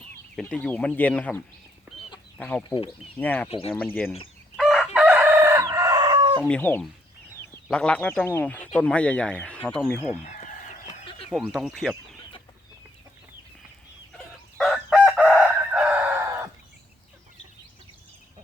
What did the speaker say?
เป๋นตี้อยู่มันเย็นครับ ถ้าเฮาปลูกหญ้าปลูกเนี่ยมันเย็น ต้องมีฮ่ม หลักๆ แล้วต้องต้นไม้ใหญ่ๆ เฮาต้องมีฮ่ม ฮ่มต้องเพียบ